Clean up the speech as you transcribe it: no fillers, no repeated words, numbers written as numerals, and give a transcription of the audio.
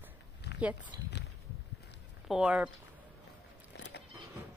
Jetzt. For.